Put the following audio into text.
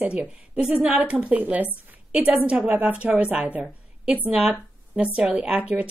Said here, this is not a complete list. It doesn't talk about the Haftorahs either. It's not necessarily accurate.